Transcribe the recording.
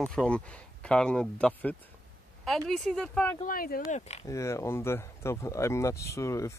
From Carnedd Dafydd. And we see the paraglider, look. Yeah, on the top. I'm not sure if